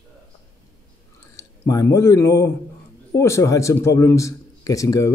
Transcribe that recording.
My mother-in-law also had some problems getting her